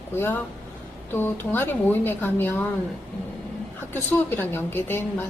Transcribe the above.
고요. 또 동아리 모임에 가면 학교 수업이랑 연계된